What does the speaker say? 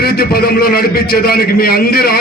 అభివృద్ధి పదంలో నడిపించేదానికి మీ అందరి.